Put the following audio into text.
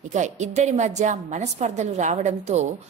ఇక ఇద్దరి మధ్య మనస్పర్ధలు రావడంతో